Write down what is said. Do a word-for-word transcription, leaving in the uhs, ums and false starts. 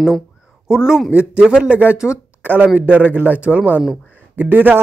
ነው። ሁሉም የፈለጋችሁት ቀለም ይደረግላችኋል ማለት ነው። ግዴታ።